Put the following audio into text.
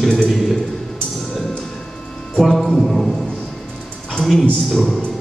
Crederete, qualcuno, a un ministro.